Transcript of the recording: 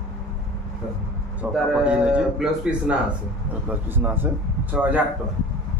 ସଫା ଡିଜାଇନ ଅଛି। Blouse piece ନା ଆସେ। ବ୍ଲାଉଜ ପିସ୍ ନା ଆସେ। 6000 ଟଙ୍କା।